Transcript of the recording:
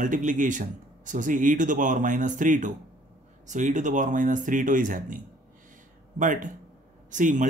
Multiplication. So see, e to the power minus 3 tau. So e to the power minus 3 tau is happening. But see,